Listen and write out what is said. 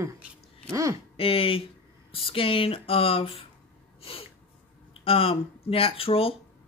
A skein of natural.